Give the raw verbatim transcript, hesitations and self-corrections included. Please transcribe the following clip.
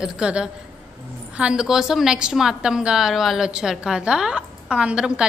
కదా, అందుకోసం నెక్స్ట్ మా అత్తమ్మ గారు వాళ్ళు వచ్చారు కదా, అందరం.